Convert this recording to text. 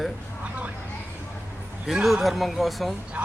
హిందూ ధర్మం కోసం.